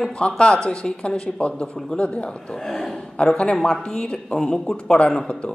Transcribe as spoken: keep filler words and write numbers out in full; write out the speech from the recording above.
ফাঁকা আছে সেইখানে সেই পদ্ম ফুলগুলো দেওয়া হতো, আর ওখানে মাটির মুকুট পরানো হতো।